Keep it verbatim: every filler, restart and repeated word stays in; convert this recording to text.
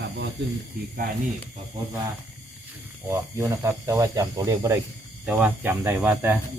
บ่ซึ่งปีกายนี่ปรากฏว่า ออกอยู่นะครับ แต่ว่าจำตัวเลขไม่ได้แต่ว่าจำได้ว่าแต่